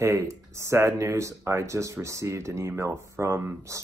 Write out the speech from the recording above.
Hey, sad news, I just received an email from